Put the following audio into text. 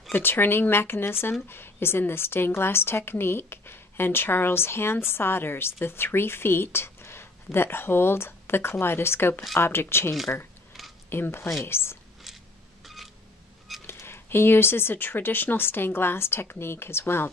The turning mechanism is in the stained glass technique, and Charles hand solders the 3 feet that hold the kaleidoscope object chamber in place. He uses a traditional stained glass technique as well.